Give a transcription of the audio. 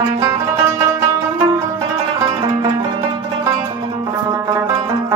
(no speech)